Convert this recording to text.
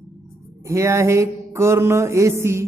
हे आहे कर्ण AC.